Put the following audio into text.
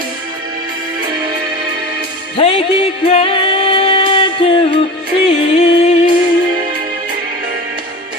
Take it gradually.